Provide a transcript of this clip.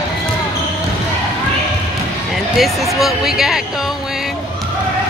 And this is what we got going.